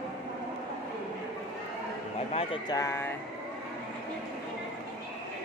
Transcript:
บายบายจ้าจ้า。